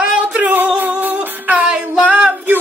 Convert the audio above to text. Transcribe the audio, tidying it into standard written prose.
Through. I love you.